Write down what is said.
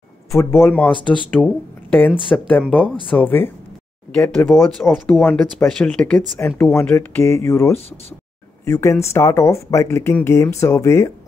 Football Masters 2, 10th September survey. Get rewards of 200 special tickets and 200k euros. You can start off by clicking game survey.